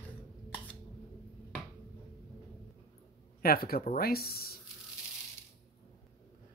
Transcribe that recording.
Half a cup of rice.